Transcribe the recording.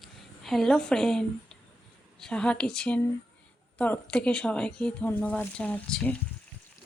Hello friend, Saha kitchen তরফ থেকে সবাইকে ধন্যবাদ জানাচ্ছি।